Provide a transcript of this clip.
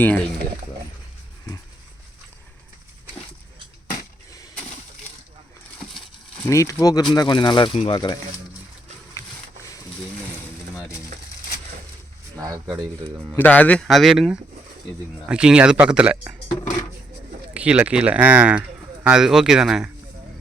இங்கே இருக்கு. நீட் போக்கு இருந்தால் கொஞ்சம் நல்லா இருக்கும்னு பார்க்குறேன். இது என்ன இது மாதிரி நகைக்கடையில் இருக்கிற மாதிரி. இந்த அது எடுங்க. இதுங்களா? இங்கே அது பக்கத்தில் கீழே கீழே. ஆ, அது ஓகே தானே?